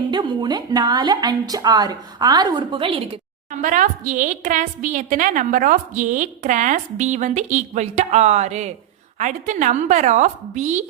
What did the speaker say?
2, 3, 4, 5, 6. 6 உறுப்புகள் இருக்கு. Number of A cross B எத்தனை? Number of A cross B வந்து equal to 6. அடுத்து number of B.